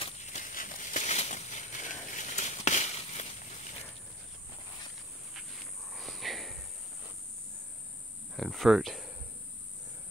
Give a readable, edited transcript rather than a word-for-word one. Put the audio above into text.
And fruit.